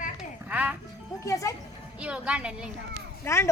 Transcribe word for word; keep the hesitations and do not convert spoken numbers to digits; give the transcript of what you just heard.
હા. શું કહે સાહેબ? ઈ ગાંડાને લઈને. ગાંડો.